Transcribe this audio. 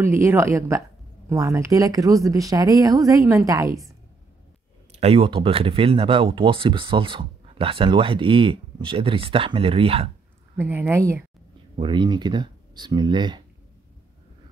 لي إيه رأيك بقى؟ وعملت لك الرز بالشعريه اهو زي ما انت عايز. أيوه، طب اغرفي لنا بقى وتوصي بالصلصه، لحسن الواحد إيه مش قادر يستحمل الريحة. من عينيا. وريني كده، بسم الله.